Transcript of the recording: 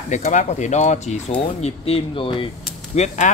Để các bác có thể đo chỉ số nhịp tim rồi huyết áp.